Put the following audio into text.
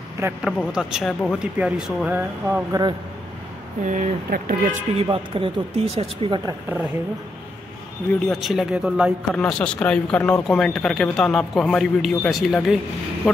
Tractor बहुत अच्छा है, बहुत ही प्यारी शो है। अगर ट्रैक्टर की HP की बात करें तो 30 HP का ट्रैक्टर रहेगा। वीडियो अच्छी लगे तो लाइक करना, सब्सक्राइब करना और कमेंट करके बताना आपको हमारी वीडियो कैसी लगे। और।